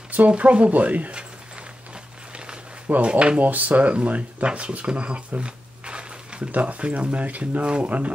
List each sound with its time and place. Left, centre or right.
0.3 s speech: right
2.3 s a sound: right
2.9 s speech: right
3.4 s speech: right
4.5 s a sound: right
6.5 s speech: right